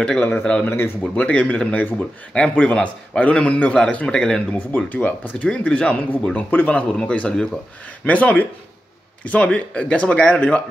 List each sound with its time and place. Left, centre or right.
0.4 s a man's voice: centre
0.7 s speech: left
1.1 s a man's voice: centre
4.6 s a man's voice: left